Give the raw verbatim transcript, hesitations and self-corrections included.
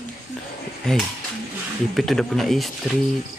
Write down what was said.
Hei, Ipit udah punya istri.